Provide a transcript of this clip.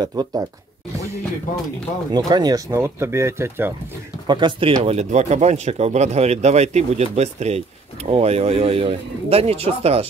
Вот так. Ой-ой-ой, балы, балы. Ну, конечно, вот тебе и тятя. Покастрировали два кабанчика. Брат говорит, давай ты, будет быстрей. Ой-ой-ой-ой. Да ничего страшного.